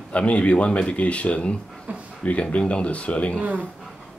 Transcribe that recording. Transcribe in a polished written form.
I mean, if you want medication, we can bring down the swelling.